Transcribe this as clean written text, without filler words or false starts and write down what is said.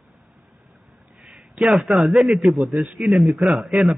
Και αυτά δεν είναι τίποτες, είναι μικρά. Ένα